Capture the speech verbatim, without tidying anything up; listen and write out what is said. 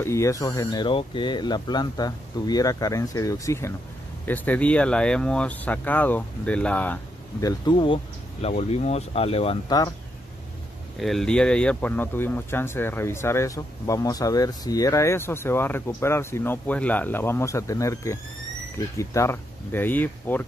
Y eso generó que la planta tuviera carencia de oxígeno. Este día la hemos sacado de la, del tubo, la volvimos a levantar. El día de ayer pues no tuvimos chance de revisar eso. Vamos a ver si era eso, se va a recuperar; si no, pues la, la vamos a tener que, que quitar de ahí porque